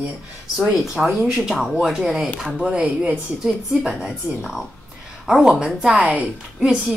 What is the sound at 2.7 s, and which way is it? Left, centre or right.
A woman's voice, centre.